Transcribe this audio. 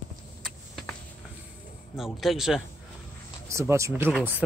Na Ultegrze. Zobaczmy drugą stronę.